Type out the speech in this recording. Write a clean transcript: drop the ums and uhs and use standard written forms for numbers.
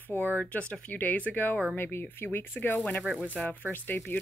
For just a few days ago, or maybe a few weeks ago, whenever it was first debuted.